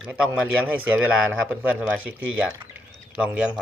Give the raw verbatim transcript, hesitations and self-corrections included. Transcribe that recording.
ไม่ต้องมาเลี้ยงให้เสียเวลานะครับ เพื่อนๆสมาชิกที่อยาก ลองเลี้ยงหอย